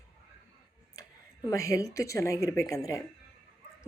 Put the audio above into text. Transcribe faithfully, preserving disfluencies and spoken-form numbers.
ನಮ್ಮ ಹೆಲ್ತು ಚೆನ್ನಾಗಿರ್ಬೇಕಂದ್ರೆ.